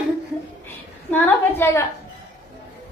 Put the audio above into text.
नाना बच जाएगा।